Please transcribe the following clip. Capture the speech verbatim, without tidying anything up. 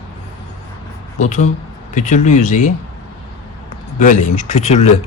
Botun pütürlü yüzeyi böyleymiş. Pütürlü.